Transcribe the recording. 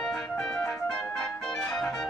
(no speech)